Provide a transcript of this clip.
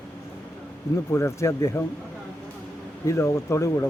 ഇന്ന് പുലർച്ചെ അദ്ദേഹം ഈ ലോകത്തോട് കൂടെ.